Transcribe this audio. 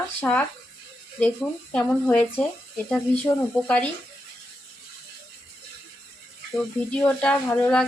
শাক দেখুন কেমন হয়েছে, এটা ভীষণ উপকারী। তো ভিডিওটা ভালো।